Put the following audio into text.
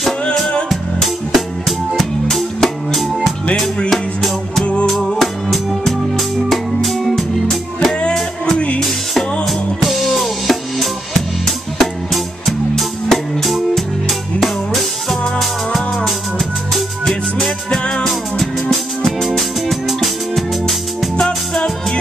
Good. Memories don't go. Memories don't go. No response gets me down. Thoughts of you.